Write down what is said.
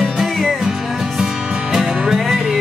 The engines and ready.